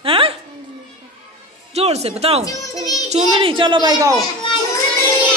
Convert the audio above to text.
हैं? जोर से बताओ। चुंदड़ी। चलो भाई गाओ।